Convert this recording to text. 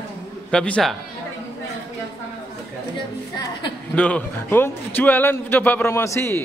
Gak bisa? Tidak bisa. Duh, oh, jualan coba promosi.